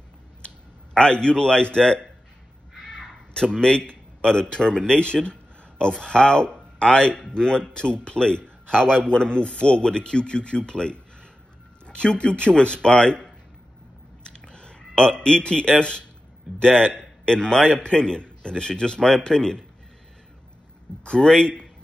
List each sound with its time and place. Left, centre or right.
0.9 s a man's voice: left
14.2 s a sound: left
16.5 s a man's voice: left
21.0 s a man's voice: left